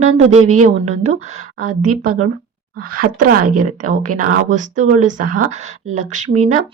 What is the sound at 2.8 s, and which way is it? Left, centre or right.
Speech, right.